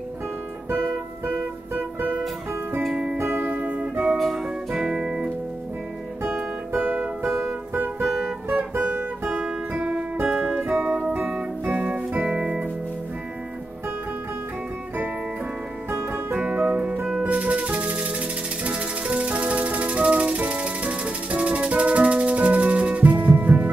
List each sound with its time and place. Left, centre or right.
1.2 s music: right
2.9 s music: right
3.2 s music: right
4.2 s music: centre
6.7 s music: right
8.5 s guitar: right
9.2 s music: right
11.7 s music: right
15.9 s music: right
16.3 s music: right
23.1 s music: right